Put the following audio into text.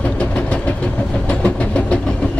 (no speech)